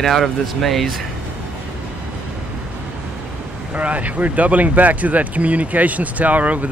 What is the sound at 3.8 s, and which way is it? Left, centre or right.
Speech, right.